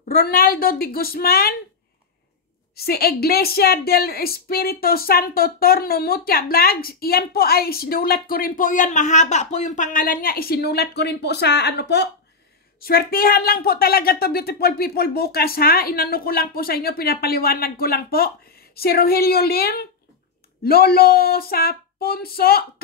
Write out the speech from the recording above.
Ronaldo de Guzman, si Iglesia del Espiritu Santo Torno Mutia Vlogs. Iyan po ay sinulat ko rin po yan. Mahaba po yung pangalan niya. Isinulat ko rin po sa ano po. Swertihan lang po talaga to, beautiful people, bukas ha. Inano ko lang po sa inyo, pinapaliwanag ko lang po. Si Rogelio Lim, Lolo sa Punso.